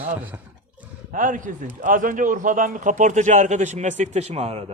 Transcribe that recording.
Abi. Herkesin. Az önce Urfa'dan bir kaportacı arkadaşım, meslektaşım aradı.